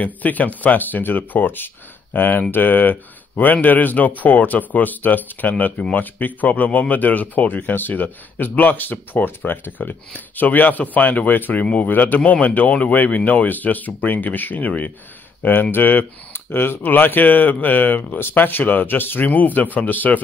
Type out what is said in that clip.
Thick and fast into the ports. And when there is no port, of course, that cannot be much big problem. When there is a port, you can see that it blocks the port practically. So we have to find a way to remove it. At the moment, the only way we know is just to bring machinery and like a spatula, just remove them from the surface.